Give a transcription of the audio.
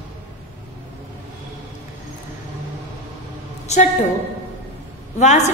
છઠ્ઠો, વાંસળી.